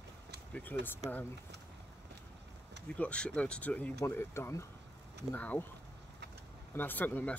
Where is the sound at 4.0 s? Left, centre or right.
Left.